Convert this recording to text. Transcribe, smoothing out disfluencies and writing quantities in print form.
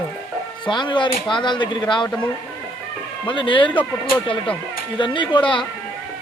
స్వామివారి పాదాల దగ్గరికి రావటము, మళ్ళీ నేరుగా పుట్టలోకి వెళ్ళటం, ఇదన్నీ కూడా.